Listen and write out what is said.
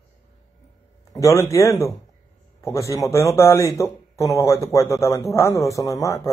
Yo lo entiendo, porque si el motor no está listo, tú no vas a jugar tu cuarto, estás aventurándolo, eso no es más.